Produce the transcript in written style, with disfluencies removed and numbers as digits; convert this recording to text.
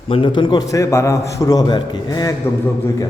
মানে নতুন করছে, বাড়া শুরু হবে আর কি, একদম জোক।